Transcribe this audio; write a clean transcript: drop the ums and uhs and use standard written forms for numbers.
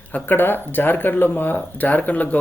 అక్కడ జార్ఖండ్లో.